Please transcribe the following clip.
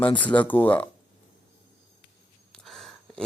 മനസ്സിലാക്കുക.